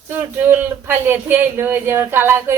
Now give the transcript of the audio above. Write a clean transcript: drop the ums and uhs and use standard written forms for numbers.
চুল টুল ফালিয়ে থিয়ে আইলো, ওই যে কালা করে।